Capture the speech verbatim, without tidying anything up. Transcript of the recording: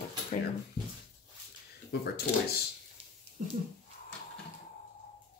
Here. Move our toys.